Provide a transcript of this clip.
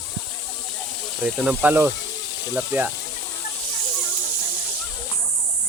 Prito ng palos, tilapia.